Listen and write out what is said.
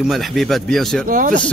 الحبيبات bien sûr. في.